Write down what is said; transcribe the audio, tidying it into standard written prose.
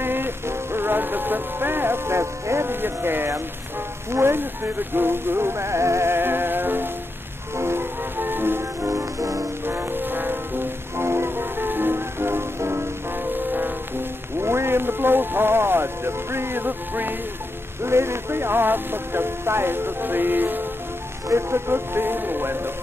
Run just as fast as ever you can when you see the Goo Goo Man. Wind blows hard, the breeze is free. Ladies, they are such a sight to see. It's a good thing when the